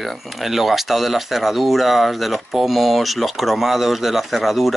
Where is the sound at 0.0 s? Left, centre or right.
Centre.